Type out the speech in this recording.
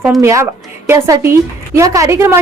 मिळावा यासाठी या कार्यक्रमाची.